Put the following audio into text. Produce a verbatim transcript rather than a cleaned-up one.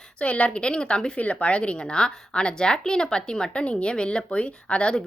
so எல்லார்கிட்டயும் நீங்கள் தம்பி ஃபீல்டில் பழகுறீங்கன்னா, ஆனால் ஜாக்லினை பற்றி மட்டும் நீங்கள் ஏன் வெளில போய், அதாவது